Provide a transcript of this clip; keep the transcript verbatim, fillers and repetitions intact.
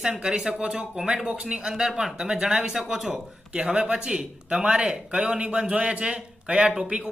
કરી શકો છો. કોમેન્ટ બોક્સની અંદર પણ તમે જણાવી શકો છો કે હવે પછી તમારે કયો નિબંધ જોઈએ છે, કયા ટોપિક.